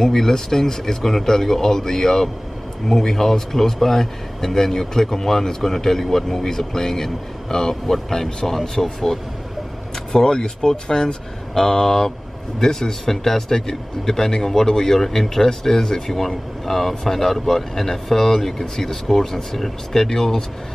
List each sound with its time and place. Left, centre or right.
0.0 s a man's voice: centre